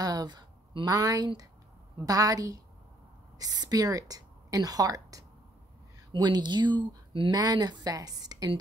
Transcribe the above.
Of mind, body, spirit, and heart. When you manifest and